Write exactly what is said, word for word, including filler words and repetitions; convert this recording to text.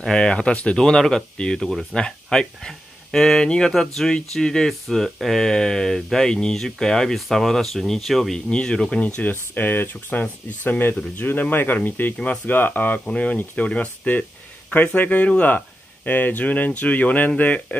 えー、果たしてどうなるかっていうところですね。はい。えー、新潟じゅういちレース、えー、だいにじゅっかいアイビスサマーダッシュ日曜日にじゅうろくにちです。えー、直線せんメートル、じゅうねんまえから見ていきますが、あこのように来ております。で、開催回路が、えー、じゅうねん中よねんで、